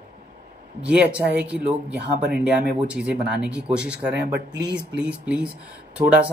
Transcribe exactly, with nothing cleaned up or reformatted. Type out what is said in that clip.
ये अच्छा है कि लोग यहाँ पर इंडिया में वो चीज़ें बनाने की कोशिश कर रहे हैं, but please please please थोड़ा सा।